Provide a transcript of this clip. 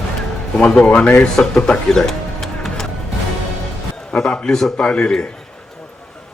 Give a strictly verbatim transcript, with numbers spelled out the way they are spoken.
तुम्हाला दोघांनाही सक्त ताकीद आहे. आता आपली सत्ता आलेली आहे.